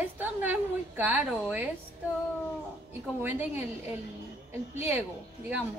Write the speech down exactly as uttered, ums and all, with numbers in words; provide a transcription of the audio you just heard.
Esto no es muy caro, esto, y como venden el, el, el pliego, digamos.